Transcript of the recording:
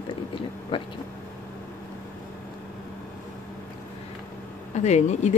രീതിയിൽ വരയ്ക്കണം. അത് കഴിഞ്ഞ്.